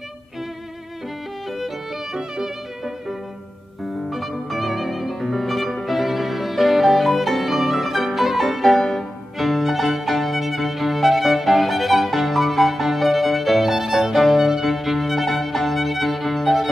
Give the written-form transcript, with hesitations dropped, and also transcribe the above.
(no speech)